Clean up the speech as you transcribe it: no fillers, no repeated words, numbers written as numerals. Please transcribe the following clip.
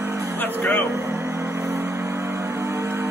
Let's go.